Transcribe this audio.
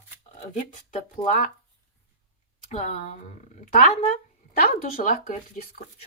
Від тепла тане, та дуже легко я тоді скручу.